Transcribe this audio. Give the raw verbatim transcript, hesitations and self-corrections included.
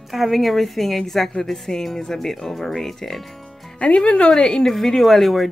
Having everything exactly the same is a bit overrated. And even though they individually were